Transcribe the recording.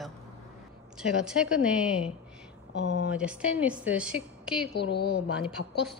제가 최근에 이제 스테인리스 식기구로 많이 바꿨어요.